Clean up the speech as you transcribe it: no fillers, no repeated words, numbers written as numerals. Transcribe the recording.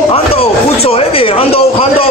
Handen hoog, goed zo, hè weer. Handen hoog, handen hoog.